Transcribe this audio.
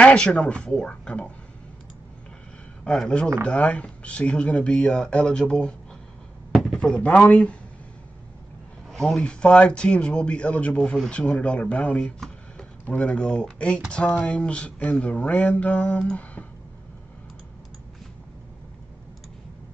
Smasher number 4. Come on. All right, let's roll the die. See who's going to be eligible for the bounty. Only 5 teams will be eligible for the $200 bounty. We're going to go 8 times in the random.